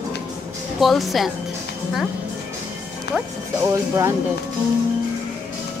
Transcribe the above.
Paul Scent. Huh? What? It's all branded.